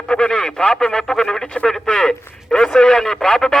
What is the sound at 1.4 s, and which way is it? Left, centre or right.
Speech, left.